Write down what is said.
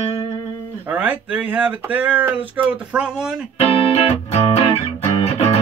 All right, there you have it there. Let's go with the front one.